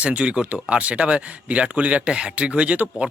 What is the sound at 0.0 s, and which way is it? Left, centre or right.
Speech, right.